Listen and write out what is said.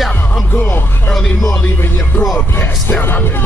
Out. I'm gone. Early morning, leaving your broad passed out. I'm in.